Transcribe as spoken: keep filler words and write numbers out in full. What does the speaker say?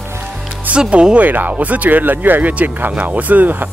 是不会啦，我是觉得人越来越健康啦，我是很。